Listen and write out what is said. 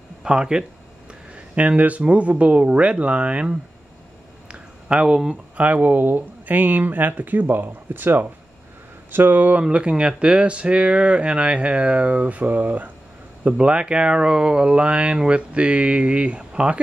pocket, and this movable red line, I will aim at the Cueball itself. So I'm looking at this here, and I have the black arrow aligned with the pocket.